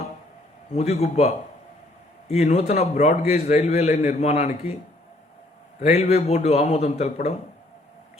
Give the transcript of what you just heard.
ముదిగుబ్బ ఈ నూతన broad gauge railway line నిర్మాణానికి రైల్వే బోర్డు ఆమోదం తెలపడం.